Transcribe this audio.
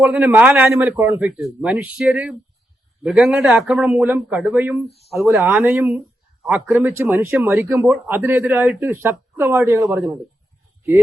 അതുപോലെ തന്നെ മാൻ animal conflict, മനുഷ്യര് മൃഗങ്ങളുടെ ആക്രമണം മൂലം കടുവയും അതുപോലെ ആനയും ആക്രമിച്ച് മനുഷ്യൻ മരിക്കുമ്പോൾ അതിനെതിരായിട്ട് ശക്തമായിട്ട് ഞങ്ങൾ പറഞ്ഞിട്ടുണ്ട്.